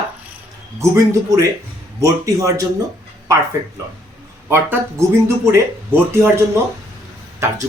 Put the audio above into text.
গোবিন্দপুরে ভর্তি হওয়ার জন্য পারফেক্ট নয়, অর্থাৎ গোবিন্দপুরে ভর্তি হওয়ার জন্য তার।